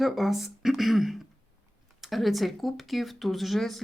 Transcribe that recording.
Для вас рицарь кубків, туз жезлів.